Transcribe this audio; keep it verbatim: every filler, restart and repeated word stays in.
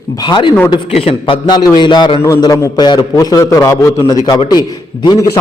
భారీ నోటిఫికేషన్ పద్నాలుగు వేల రెండు వందల ముప్పై ఆరు పోస్టులతో రాబోతున్నది. కాబట్టి దీనికి.